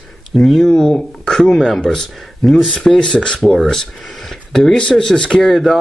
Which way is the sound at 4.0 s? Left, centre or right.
Centre.